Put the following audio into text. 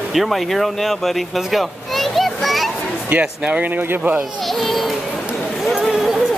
You're my hero now, buddy. Let's go. Can I get Buzz? Yes, now we're gonna go get Buzz.